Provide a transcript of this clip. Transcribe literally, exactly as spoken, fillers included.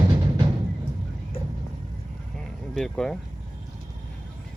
বের করেন।